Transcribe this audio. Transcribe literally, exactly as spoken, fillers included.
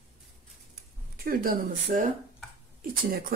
Kürdanımızı içine koyalım.